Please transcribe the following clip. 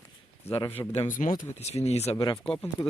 Зараз вже будемо змотуватись, він її забере в копанку.